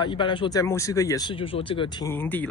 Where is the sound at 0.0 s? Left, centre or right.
Centre.